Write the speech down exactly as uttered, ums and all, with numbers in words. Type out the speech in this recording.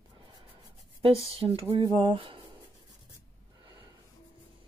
Bisschen drüber.